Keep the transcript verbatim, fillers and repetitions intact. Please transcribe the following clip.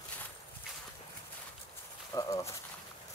Uh-oh.